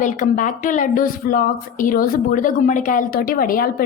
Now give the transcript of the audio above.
Welcome back to Laddu's vlogs. ఈరోజు బూడిద గుమ్మడికాయలతోటి వడియాలు.